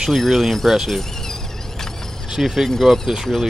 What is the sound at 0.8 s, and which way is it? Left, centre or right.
Insect, centre.